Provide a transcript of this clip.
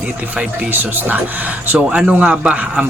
85 pesos na. So ano nga ba ang